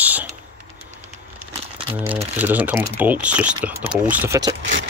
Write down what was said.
Because it doesn't come with bolts, just the holes to fit it.